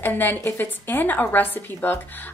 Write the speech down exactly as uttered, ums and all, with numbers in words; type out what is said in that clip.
And then if it's in a recipe book,